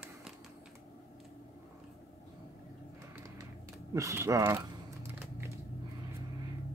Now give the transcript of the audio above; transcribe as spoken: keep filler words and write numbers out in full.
This is uh.